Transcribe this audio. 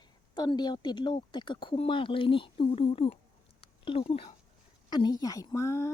ต้นเดียวติดลูกแต่ก็คุ้มมากเลยนี่ ดูดูดู ลูก อันนี้ใหญ่มา